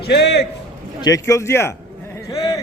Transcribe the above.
Çek. Çekiyoruz ya. Çek.